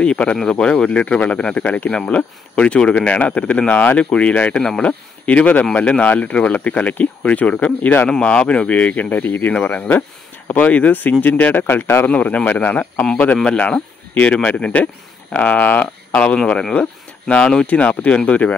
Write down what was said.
ഈ പറയുന്നത് പോലെ 1 ലിറ്റർ വെള്ളത്തിനകത്ത് കലക്കി നമ്മൾ ഒഴിച്ചു കൊടുക്കേണ്ടതാണ്. അത്തരത്തിൽ 4 കുഴിയിലായിട്ട് നമ്മൾ 20 ml 4 litre വെള്ളത്തിൽ കലക്കി ഒഴിച്ചു കൊടുക്കും. ഇതാണ് മാവിന് ഉപയോഗിക്കേണ്ട രീതി എന്ന് പറയുന്നത്. അപ്പോൾ ഇത് സിഞ്ചിന്റെയുടെ കൾട്ടാർ എന്ന് പറഞ്ഞ മരുന്നാണ്. 50 ml ആണ് ഈ ഒരു മരുന്നിന്റെ അളവെന്ന് പറയുന്നത്. 449 രൂപയാണ്.